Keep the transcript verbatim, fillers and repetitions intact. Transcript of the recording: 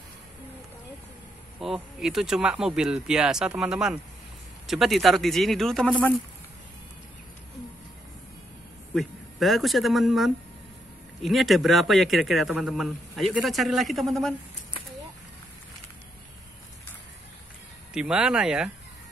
Oh, itu cuma mobil biasa teman-teman. Coba ditaruh di sini dulu teman-teman. Wih, bagus ya teman-teman. Ini ada berapa ya kira-kira teman-teman? Ayo kita cari lagi teman-teman. Di mana ya?